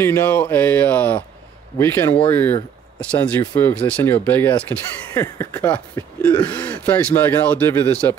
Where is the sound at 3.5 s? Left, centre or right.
Centre.